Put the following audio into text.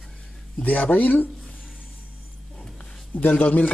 De abril del 2014.